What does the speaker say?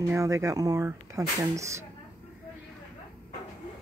Now they got more pumpkins.